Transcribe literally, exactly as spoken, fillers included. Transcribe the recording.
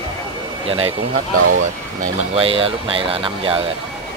Giờ này cũng hết đồ rồi. Này mình quay lúc này là năm giờ rồi.